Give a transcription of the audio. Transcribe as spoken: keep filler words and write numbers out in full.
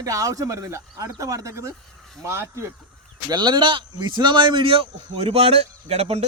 ആവശ്യം വരുന്നില്ല. അടുത്ത പാടത്തേക്ക് ഇത് മാറ്റി വെക്കും. വെള്ളരിയുടെ വിശദമായ വീഡിയോ ഒരുപാട് കിടപ്പുണ്ട്.